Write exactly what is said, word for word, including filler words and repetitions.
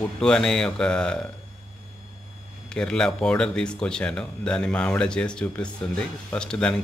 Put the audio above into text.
పుట్టు అనే ఒక కేరళ పౌడర్ తీసుకొచ్చాను. దాన్ని మా ఆవిడ చేసి చూపిస్తుంది. ఫస్ట్ దానికి.